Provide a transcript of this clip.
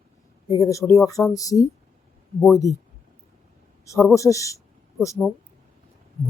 এক্ষেত্রে সঠিক option C, বৈদিক। সর্বশেষ প্রশ্ন।